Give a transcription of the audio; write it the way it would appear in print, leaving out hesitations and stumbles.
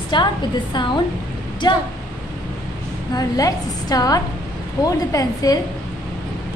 Start with the sound D. Now let's start. Hold the pencil.